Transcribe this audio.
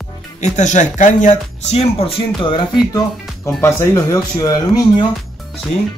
Esta ya es caña 100% de grafito, con pasahilos de óxido de aluminio, ¿sí?